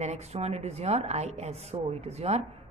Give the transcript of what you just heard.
The next one, it is your ISO. It is your